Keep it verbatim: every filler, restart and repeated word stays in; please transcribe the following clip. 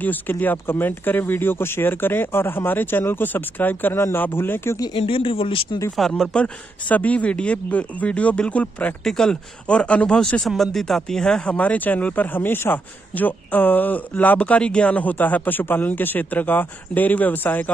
उसके लिए आप कमेंट करें, वीडियो को शेयर करें और हमारे चैनल को सब्सक्राइब करना ना भूलें, क्योंकि Indian revolutionary farmer पर सभी वीडियो वीडियो बिल्कुल प्रैक्टिकल और अनुभव से संबंधित आती हैं। हमारे चैनल पर हमेशा जो लाभकारी ज्ञान होता है पशुपालन के क्षेत्र का, डेयरी व्यवसाय का।